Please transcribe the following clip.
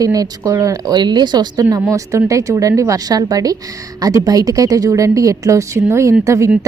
నేర్చుకోవడం వెళ్ళేసి వస్తున్నాము. వస్తుంటే చూడండి వర్షాలు పడి అది బయటకైతే చూడండి ఎట్లా వచ్చిందో, ఎంత వింత.